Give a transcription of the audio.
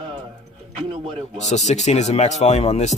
So 16 is the max volume on this.